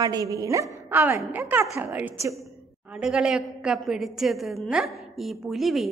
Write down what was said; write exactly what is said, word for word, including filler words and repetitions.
വീണ് അവന്റെ കഥ കഴിച്ചു. ആടുകളെയൊക്കെ പിടിച്ച് തിന്ന് ഈ പുലി.